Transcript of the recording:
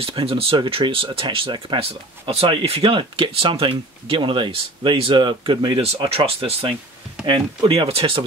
Depends on the circuitry that's attached to that capacitor. I'd say if you're going to get something, get one of these. These are good meters. I trust this thing. And any other test I've